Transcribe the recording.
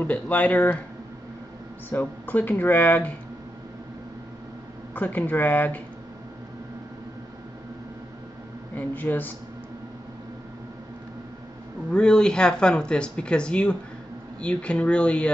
Bit lighter. So click and drag, click and drag, and just really have fun with this, because you can really